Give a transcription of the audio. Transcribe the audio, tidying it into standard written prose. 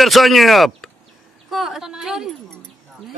आई हैं आप? चोरी।